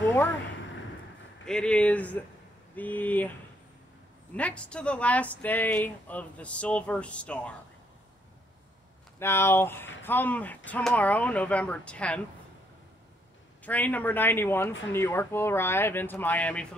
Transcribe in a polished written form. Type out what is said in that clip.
It is the next to the last day of the Silverstar. Now, come tomorrow, November 10th, train number 91 from New York will arrive into Miami for